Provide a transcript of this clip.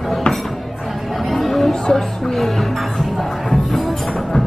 You're so sweet.